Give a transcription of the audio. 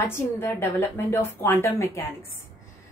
Much in the development of quantum mechanics.